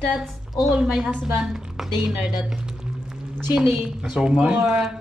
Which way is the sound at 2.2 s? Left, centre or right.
Centre.